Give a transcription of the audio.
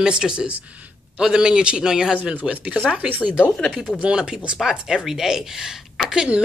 Mistresses or the men you're cheating on your husbands with, because obviously those are the people blowing up people's spots every day. I couldn't.